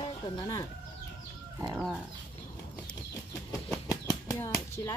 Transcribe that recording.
Tuần đó nè. Phải mà. Giờ chỉ.